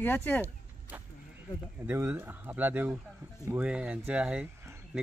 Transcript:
घ्यायचे. देव आपला देव गुहे यांचे आहे. आणि.